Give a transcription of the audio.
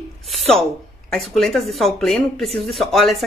Sol. As suculentas de sol pleno precisam de sol. Olha essa